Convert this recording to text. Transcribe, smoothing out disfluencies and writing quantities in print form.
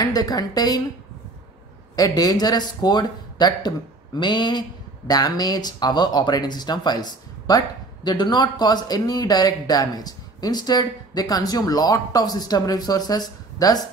And they contain a dangerous code that may damage our operating system files, but they do not cause any direct damage. Instead, they consume lot of system resources, thus